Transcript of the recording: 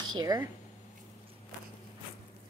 Here.